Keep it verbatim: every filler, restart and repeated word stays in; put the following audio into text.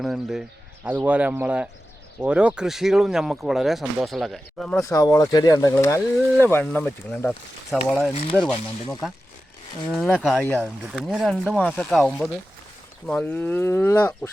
ഉണ്ട്. അതുപോലെ നമ്മളെ ഓരോ കൃഷികളും നമുക്ക് വളരെ സന്തോഷമുള്ള കാര്യം. നമ്മളെ സവോള ചെടി ഉണ്ടെങ്കിൽ നല്ല വണ്ണം വെച്ചിരിക്കുന്നുണ്ട്. സവോള എന്തൊരു വണ്ണമുണ്ട് നോക്കാം, നല്ല കായാകുന്നുണ്ട്. ഇനി രണ്ട് മാസമൊക്കെ ആകുമ്പോൾ നല്ല.